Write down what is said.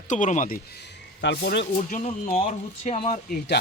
এত বড় মাদি। তারপরে ওর জন্য নর হচ্ছে আমার এইটা।